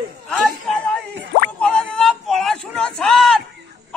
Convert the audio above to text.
আজকাল ওই স্কুল কলেজে পড়াশুনো ছাড়।